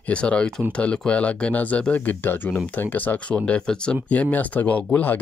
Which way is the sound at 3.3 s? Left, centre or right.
Centre.